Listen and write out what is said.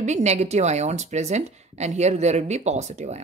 Be negative ions present, and here there will be positive ions.